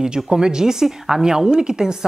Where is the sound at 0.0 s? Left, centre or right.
Centre.